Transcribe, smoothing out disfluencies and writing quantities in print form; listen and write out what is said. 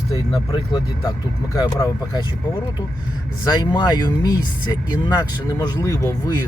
На прикладі так, тут вмикаю правий показчик повороту, займаю місце, інакше неможливо виїхати.